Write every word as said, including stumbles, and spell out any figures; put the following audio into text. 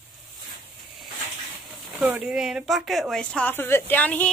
Put it in a bucket, waste half of it down here.